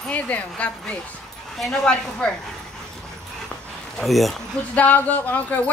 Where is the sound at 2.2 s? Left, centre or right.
Centre.